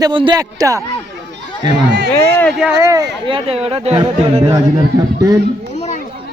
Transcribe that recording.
বন্ধু একটা। এবার ক্যাপ্টেন, ব্রাজিলের ক্যাপ্টেন।